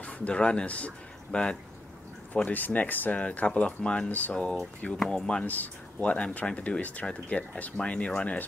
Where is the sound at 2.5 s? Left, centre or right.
Left.